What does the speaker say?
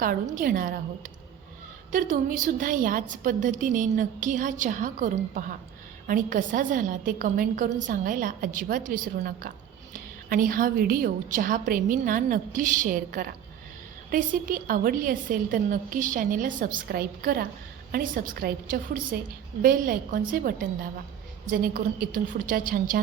काढून घेणार आहोत. तर तुम्हीसुद्धा याच पद्धतीने नक्की हा चहा करून पहा आणि कसा झाला ते कमेंट करून सांगायला अजिबात विसरू नका. आणि हा व्हिडिओ चहाप्रेमींना नक्कीच शेअर करा. रेसिपी आवडली असेल तर नक्कीच चॅनेलला सबस्क्राईब करा आणि सबस्क्राईबच्या पुढचे बेल आयकॉनचे बटन दाबा, जेणेकरून इथून पुढच्या छान छान.